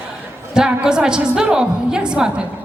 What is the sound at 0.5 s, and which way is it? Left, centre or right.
A woman's voice, centre.